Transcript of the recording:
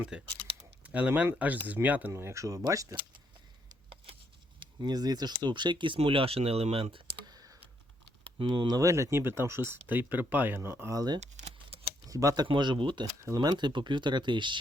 Елемент аж з вм'ятину, якщо ви бачите. Мені здається, що це взагалі якийсь муляшений елемент. Ну, на вигляд, ніби там щось та й припаяно, але хіба так може бути? Елементи по 1500.